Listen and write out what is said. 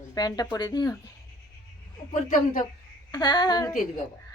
প্যান্টটা পরে দিই ওকে। পড়তাম তো। বাবা।